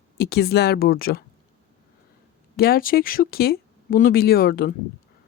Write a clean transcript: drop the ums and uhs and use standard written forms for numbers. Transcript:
İkizler Burcu. Gerçek şu ki bunu biliyordun.